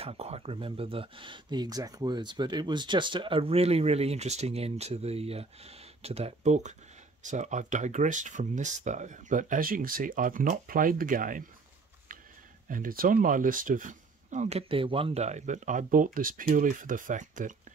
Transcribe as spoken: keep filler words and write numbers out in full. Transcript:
Can't quite remember the, the exact words, but it was just a, a really, really interesting end to the uh, to that book. So I've digressed from this though, but as you can see, I've not played the game, and it's on my list of, I'll get there one day, but I bought this purely for the fact that